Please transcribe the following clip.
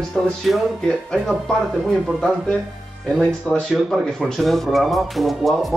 Instalación, que hay una parte muy importante en la instalación para que funcione el programa, por lo cual